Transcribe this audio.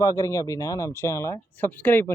பார்க்குறீங்க அப்படின்னா நம்ம சேனலை சப்ஸ்கிரைப்.